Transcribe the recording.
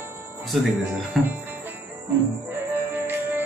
कस्तो देख्दैछ?